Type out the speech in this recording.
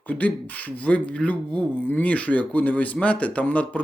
Куди б ви б любу нішу, яку не візьмете, там.